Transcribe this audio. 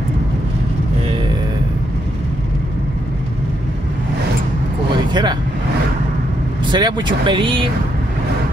Como dijera, sería mucho pedir.